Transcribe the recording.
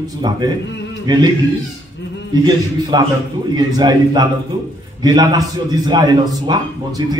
Sou latè, gen legliz, il y a juif là-dedans tout, il y a Israélite là-dedans tout, il y a la nation d'Israël en soi, bon Dieu.